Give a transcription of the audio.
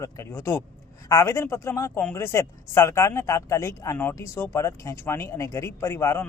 કર્યું હતું. આવેદનપત્રમાં કોંગ્રેસે સરકારને તાત્કાલિક આ નોટિસો પરત ખેંચવાની અને ગરીબ પરિવારોના